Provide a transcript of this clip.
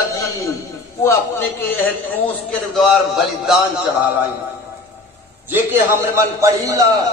वो अपने के यह क्रूस के द्वार बलिदान चढ़ालाई, जेके हमरे मन पढ़ीला।